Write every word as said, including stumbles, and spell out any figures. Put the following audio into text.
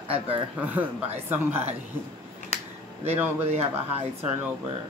Ever by somebody. They don't really have a high turnover.